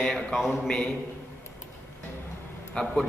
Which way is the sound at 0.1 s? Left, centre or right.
Centre.